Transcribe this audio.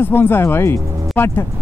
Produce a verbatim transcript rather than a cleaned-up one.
कौन सा है भाई? बट।